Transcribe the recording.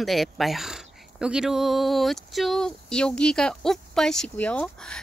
네, 예뻐요. 여기로 쭉 여기가 옷밭이고요.